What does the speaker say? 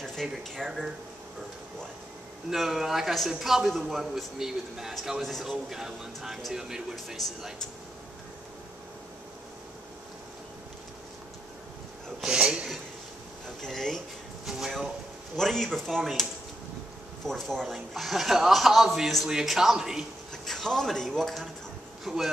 Your favorite character or what? No, like I said, probably the one with me with the mask. I was this old guy one time, too. I made weird faces like... Okay. Okay. Well, what are you performing for the foreign language? Obviously a comedy. A comedy? What kind of comedy? Well,